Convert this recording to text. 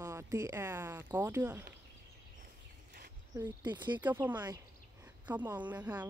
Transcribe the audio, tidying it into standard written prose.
Det er gårdyr. De kigger på mig. เขามองนะคะ